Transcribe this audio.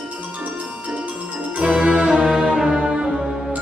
(no speech)